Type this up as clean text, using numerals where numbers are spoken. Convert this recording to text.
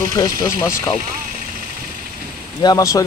Fresh fresh ma skhao. Ya ma soi.